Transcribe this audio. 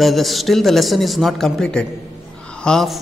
Still the lesson is not completed. Half.